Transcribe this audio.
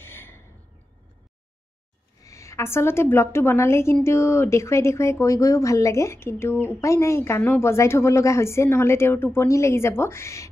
আচলতে ব্লগটো বনালে কিন্তু দেখুৱাই দেখুৱাই কৈ গৈও ভাল লাগে, কিন্তু উপায় নাই, গানো বজাই থ'ব লগা হৈছে, নহ'লে তেওঁৰ টোপনি লাগি যাব।